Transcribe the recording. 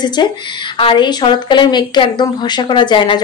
এসেছে। আর এই শরৎকালের মেঘকে একদম ভরসা করা যায় না।